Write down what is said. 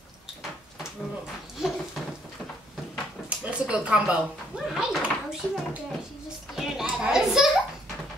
That's a good combo. Where are you? Oh, she's right there. She's just staring at us.